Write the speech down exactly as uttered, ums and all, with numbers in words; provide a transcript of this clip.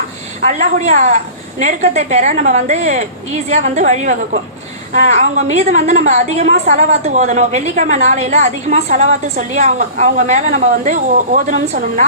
அல்லாஹுடைய நெருக்கத்தை பெற நம்ம வந்து ஈஸியாக வந்து வழிவகுக்கும். அவங்க மீது வந்து நம்ம அதிகமாக சலவாத்து ஓதணும். வெள்ளிக்கிழமை நாளையில் அதிகமாக சலவாத்து சொல்லி அவங்க அவங்க மேலே நம்ம வந்து ஓ ஓதணும்னு சொன்னோம்னா.